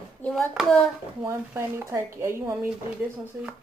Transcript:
You want to? One funny turkey. Oh, you want me to do this one too?